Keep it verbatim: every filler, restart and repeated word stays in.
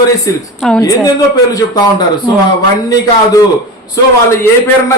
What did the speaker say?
Silks, అవును sir. ఏందేందో పేర్లు చెప్తా ఉంటారు. సో అవన్నీ కాదు. సో వాళ్ళు ఏ పేరున్నా.